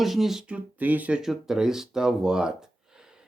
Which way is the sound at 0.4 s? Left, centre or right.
Right.